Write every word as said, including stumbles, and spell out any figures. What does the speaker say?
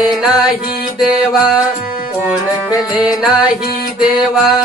नाही देवा, ओळखले नाही देवा.